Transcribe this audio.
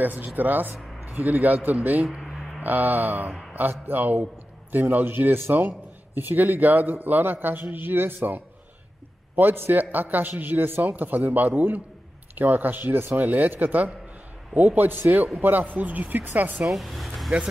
Peça de trás, que fica ligado também ao terminal de direção e fica ligado lá na caixa de direção. Pode ser a caixa de direção que está fazendo barulho, que é uma caixa de direção elétrica, tá? Ou pode ser um parafuso de fixação dessa.